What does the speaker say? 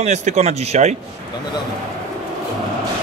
On jest tylko na dzisiaj. Damy radę.